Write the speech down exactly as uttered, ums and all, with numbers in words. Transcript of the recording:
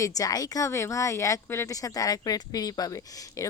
যাই খাবে ভাই, এক প্লেটের সাথে আরেক প্লেট ফ্রি পাবে। এরকম।